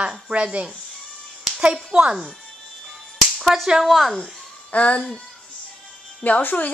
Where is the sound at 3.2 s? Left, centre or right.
Centre.